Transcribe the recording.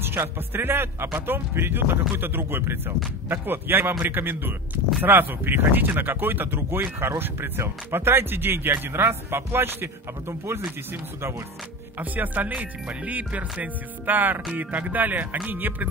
Сейчас постреляют, а потом перейдут на какой-то другой прицел. Так вот, я вам рекомендую. Сразу переходите на какой-то другой хороший прицел. Потратьте деньги один раз, поплачьте, а потом пользуйтесь им с удовольствием. А все остальные, типа Leaper, Sensi Star и так далее, они не